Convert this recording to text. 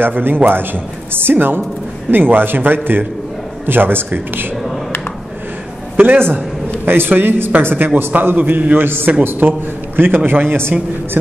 Linguagem. Se não, linguagem vai ter JavaScript. Beleza? É isso aí. Espero que você tenha gostado do vídeo de hoje. Se você gostou, clica no joinha assim. Se